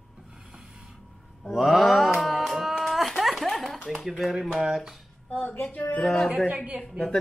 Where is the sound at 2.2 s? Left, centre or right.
Centre.